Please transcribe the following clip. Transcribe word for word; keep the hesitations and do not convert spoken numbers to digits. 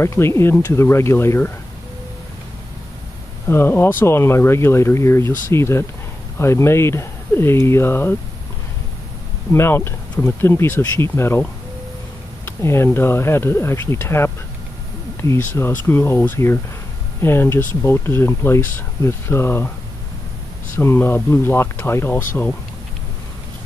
Directly into the regulator. Uh, also on my regulator here, you'll see that I made a uh, mount from a thin piece of sheet metal and uh, had to actually tap these uh, screw holes here and just bolted it in place with uh, some uh, blue Loctite also.